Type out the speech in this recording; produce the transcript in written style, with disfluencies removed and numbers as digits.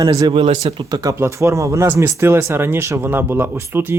Мене з'явилася тут така платформа, вона змістилася раніше, вона була ось тут.